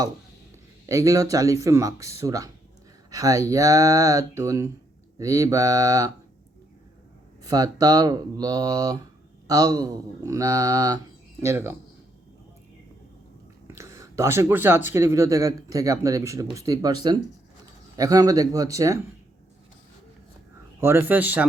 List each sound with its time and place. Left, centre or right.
0.9 s speech: centre
7.4 s speech: centre
13.7 s speech: centre
20.8 s speech: centre